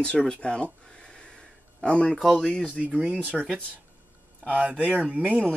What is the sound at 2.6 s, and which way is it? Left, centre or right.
Speech, centre.